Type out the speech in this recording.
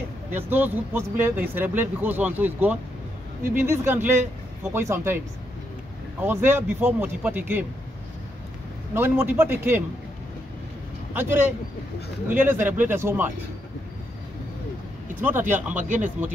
There's those who possibly they celebrate because one so is gone. We've been in this country for quite some time. I was there before Multiparty came. Now when Multiparty came, actually, we really celebrated so much. It's not that I'm against Multi.